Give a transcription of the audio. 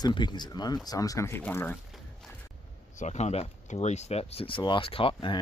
Slim pickings at the moment, so I'm just going to keep wandering. So I come about 3 steps since the last cut, and